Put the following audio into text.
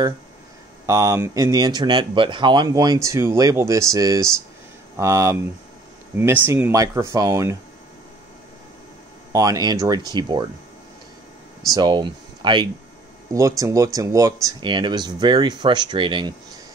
In the internet, but how I'm going to label this is missing microphone on Android keyboard. So I looked and looked and looked, and it was very frustrating.